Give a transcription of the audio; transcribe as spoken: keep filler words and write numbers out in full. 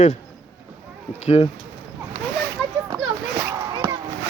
Bir, iki. Benim kaç istiyor? Benim, benim.